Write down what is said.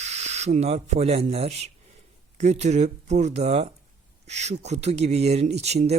Şunlar polenler. Götürüp burada şu kutu gibi yerin içinde.